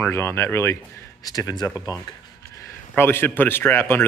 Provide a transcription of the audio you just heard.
On that really stiffens up a bunk. Probably should put a strap under